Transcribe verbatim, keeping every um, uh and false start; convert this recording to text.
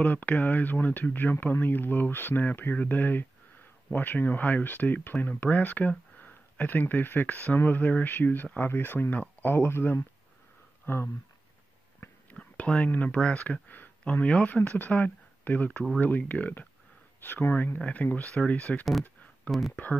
What up, guys? Wanted to jump on the low snap here today, watching Ohio State play Nebraska. I think they fixed some of their issues, obviously not all of them. Um, playing Nebraska on the offensive side, they looked really good. Scoring, I think it was thirty-six points, going perfect.